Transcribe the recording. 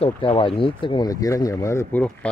O cabañita, como le quieran llamar, de puros palos.